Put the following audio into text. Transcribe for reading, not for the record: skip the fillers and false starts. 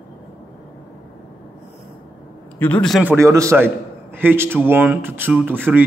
You do the same for the other side, H to 1 to 2 to 3.